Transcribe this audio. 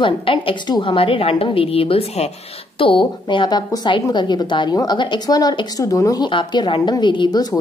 X1 and x2 हमारे random variables हैं, तो मैं यहाँ पे आपको साइड में करके बता रही हूँ, अगर x1 और x2 दोनों ही आपके रैंडम वेरिएबल्स।